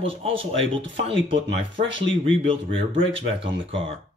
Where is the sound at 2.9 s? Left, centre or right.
Right.